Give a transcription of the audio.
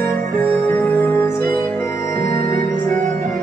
(no speech)